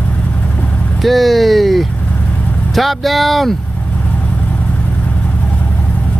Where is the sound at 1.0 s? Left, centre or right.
Centre.